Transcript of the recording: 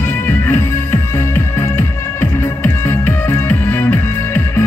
(no speech)